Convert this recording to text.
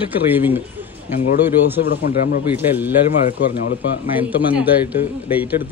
Craving. ഞങ്ങളോട് ഒരു ദിവസം ഇവിടെ കൊണ്ടുവരാൻ പറഞ്ഞപ്പോൾ വീട്ടിലെല്ലാവരും വഴക്ക് പറഞ്ഞു. അവളിപ്പോൾ 9th month ആയിട്ട് ഡേറ്റ് എടുത്ത്.